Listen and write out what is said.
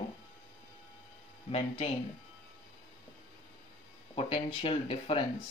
maintain potential difference.